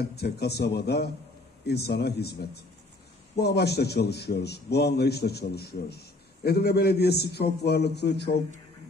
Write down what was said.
Kasabada insana hizmet. Bu amaçla çalışıyoruz, bu anlayışla çalışıyoruz. Edirne Belediyesi çok varlıklı, çok